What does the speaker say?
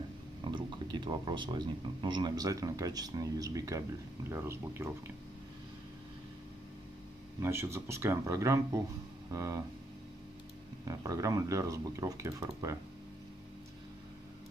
Вдруг какие-то вопросы возникнут. Нужен обязательно качественный USB кабель для разблокировки. Значит, запускаем программку. Программу для разблокировки FRP.